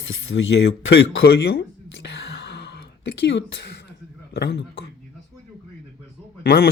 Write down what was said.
Своєю пикою. Такий от ранок. Маємо.